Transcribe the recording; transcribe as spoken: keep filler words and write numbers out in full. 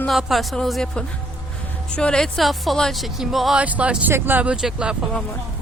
Ne yaparsanız yapın. Şöyle etrafı falan çekeyim. Bu ağaçlar, çiçekler, böcekler falan var.